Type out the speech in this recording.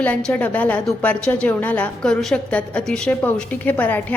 मुलांच्या डब्याला दुपारच्या जेवणाला करू शकतात अतिशय पौष्टिक हे पराठे.